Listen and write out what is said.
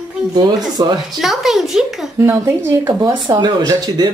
Boa sorte. Não tem dica? Não tem dica, boa sorte. Não, eu já te dei.